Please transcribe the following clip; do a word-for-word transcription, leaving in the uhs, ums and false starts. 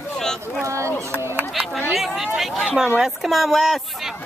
One, two, three. Come on, Wes. Come on, Wes.